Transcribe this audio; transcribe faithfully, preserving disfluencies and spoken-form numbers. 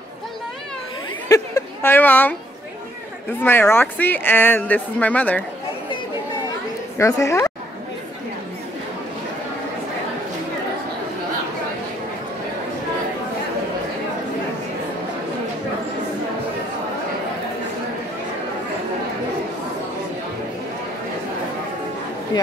Hello. Hi, Mom. This is my Roxy, and this is my mother. You wanna say hi?